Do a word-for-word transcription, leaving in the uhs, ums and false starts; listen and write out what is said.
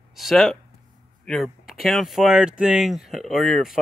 Set your campfire thing or your